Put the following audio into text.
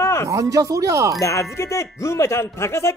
なんじゃそりゃ。名付けてぐんまちゃん高崎。